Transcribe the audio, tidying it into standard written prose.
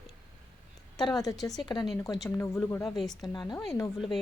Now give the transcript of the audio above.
తర్వాత వచ్చేసి ఇక్కడ నేను కొంచెం నువ్వులు కూడా వేస్తున్నాను. ఈ నువ్వులు.